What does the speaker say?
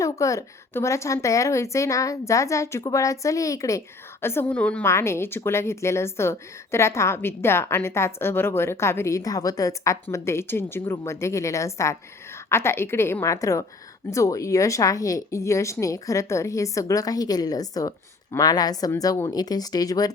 लवकर, तुम्हाला छान तयार व्हायचंय ना, जा जा चिकू बाळा, चल ये इकडे, असं म्हणून माने चिकूला घेतलेलं असतं. तर आता विद्या आणि त्याचबरोबर कावेरी धावतच आतमध्ये चेंजिंग रूममध्ये गेलेलं असतात. आता इकडे मात्र जो यश आहे, यशने खरं तर हे सगळं काही केलेलं असतं. मला समजावून इथे स्टेजवर.